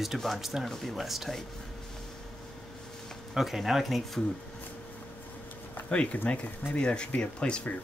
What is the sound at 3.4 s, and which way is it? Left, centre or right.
Speech, centre.